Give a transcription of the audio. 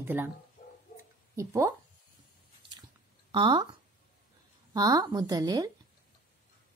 எழுதலாம். இப்போ ஆ முதலில்.